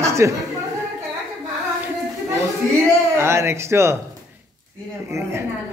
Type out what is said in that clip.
Next. ಸೀರೆ. Next.